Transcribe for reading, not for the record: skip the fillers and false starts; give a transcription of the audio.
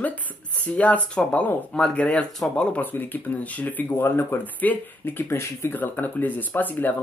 سيات تطفى ballon malgré تطفى ballon parce que l'équipe نشلفي غالنا كل دفير l'équipe نشلفي غلقنا كل les espaces.